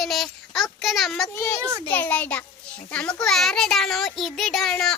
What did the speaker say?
ഒക്കെ നമുക്ക് ഇഷ്ടമുള്ള ഇടാം. നമുക്ക് വേറെ ഇടാണോ ഇതിടാണോ?